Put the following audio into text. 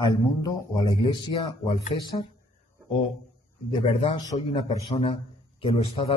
¿Al mundo o a la Iglesia o al César? ¿O de verdad soy una persona que lo está dando?